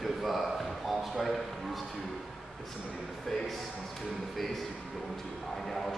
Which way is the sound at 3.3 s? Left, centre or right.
Centre.